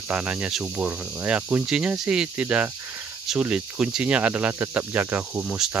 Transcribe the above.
Tanahnya subur. Ya, kuncinya sih tidak sulit. Kuncinya adalah tetap jaga humus.